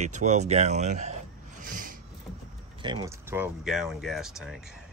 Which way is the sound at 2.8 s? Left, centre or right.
Centre.